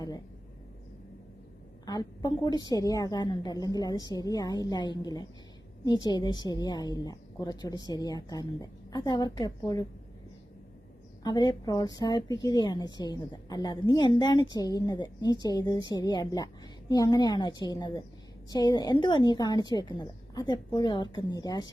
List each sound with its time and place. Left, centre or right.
2.2 s a woman's voice: centre
11.2 s a woman's voice: centre